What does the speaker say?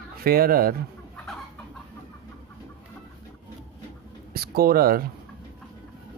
Fairer, scorer.